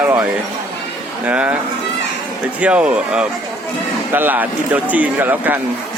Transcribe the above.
อร่อย นะ ไปเที่ยว ตลาดอินโดจีนกันแล้วกัน